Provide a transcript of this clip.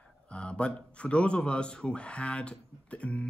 But for those of us who had the